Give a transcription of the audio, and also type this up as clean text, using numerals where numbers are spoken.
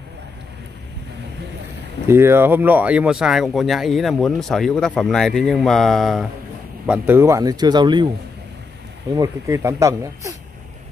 Thì hôm nọ Imosai cũng có nhã ý là muốn sở hữu cái tác phẩm này, thế nhưng mà bạn Tứ bạn ấy chưa giao lưu với một cái cây 8 tầng nữa.